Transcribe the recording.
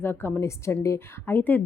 గమనించండి. అయితే.